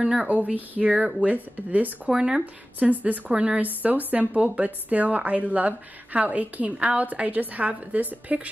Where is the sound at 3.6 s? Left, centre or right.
Right.